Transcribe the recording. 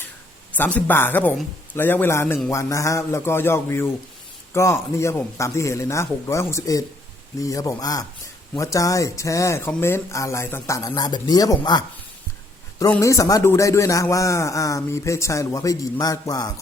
30 บาทครับผม ระยะเวลา 1 วันนะฮะแล้วก็ยอดวิว ก็นี่ครับผมตามที่เห็นเลยนะ 661 นี่ครับผมหัวใจแชร์คอมเมนต์อะไรต่างๆนานาแบบนี้ครับผมอ่ะ ตรงนี้สามารถดูได้ด้วยนะว่ามีเพศชายหรือว่าเพศหญิงมากกว่า